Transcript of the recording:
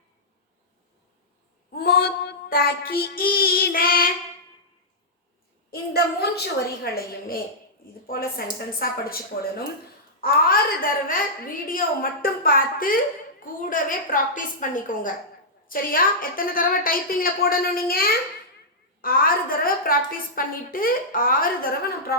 முத்தகீன. இந்த மூன்று வரிகளையுமே இது போல சென்டென்ஸாக படிச்சு போடணும். 6 தடவை வீடியோ மட்டும் பார்த்து கூடவே ப்ராக்டிஸ் பண்ணிக்கோங்க. சரியா? எத்தனை தடவை டைப்பிங்கில் போடணும் நீங்கள்? 6 தடவை ப்ராக்டிஸ் பண்ணிட்டு 6 தடவை நான்.